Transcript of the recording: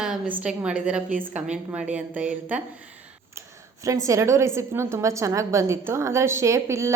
Mistake ಮಾಡಿದ್ದೀರಾ, please comment ಮಾಡಿ ಅಂತ ಹೇಳ್ತಾ. ಫ್ರೆಂಡ್ಸ್, ಎರಡೂ ರೆಸಿಪಿನೂ ತುಂಬ ಚೆನ್ನಾಗಿ ಬಂದಿತ್ತು. ಆದರೆ ಶೇಪ್ ಇಲ್ಲ.